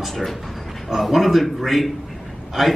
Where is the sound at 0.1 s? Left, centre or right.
Centre.